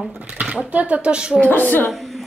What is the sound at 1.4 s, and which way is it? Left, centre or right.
Speech, left.